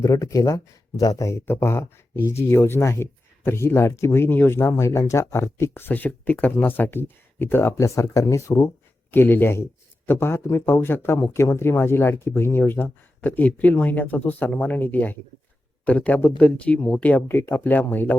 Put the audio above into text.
सुदृढ केला जात आहे. तर पहा, ही जी योजना आहे, तर ही लाडकी बहीण योजना महिलांच्या आर्थिक सशक्तीकरणासाठी इथं आपल्या सरकारने सुरू केलेली आहे. तर पहा, तुम्ही पाहू शकता, मुख्यमंत्री माझी लाडकी बहीण योजना. तर एप्रिल महिन्याचा जो सन्मान निधी आहे, तर त्याबद्दलची मोठी अपडेट आपल्या महिला.